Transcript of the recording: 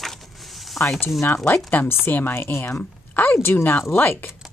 I do not like them, Sam I am. I do not like.